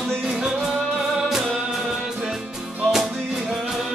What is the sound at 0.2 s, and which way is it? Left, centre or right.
Music, centre.